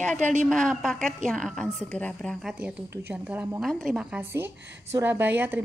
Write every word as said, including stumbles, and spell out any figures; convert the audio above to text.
Ada lima paket yang akan segera berangkat, yaitu tujuan ke Lamongan, terima kasih. Surabaya, terima.